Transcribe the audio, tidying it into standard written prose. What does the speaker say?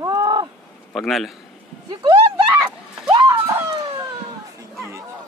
Погнали. Секунда! Офигеть.